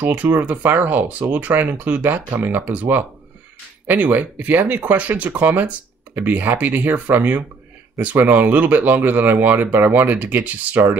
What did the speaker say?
Tour of the Firehall. So we'll try and include that coming up as well. Anyway, if you have any questions or comments, I'd be happy to hear from you. This went on a little bit longer than I wanted, but I wanted to get you started.